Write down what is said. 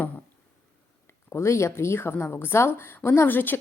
Коли я приїхав на вокзал, вона вже чекала.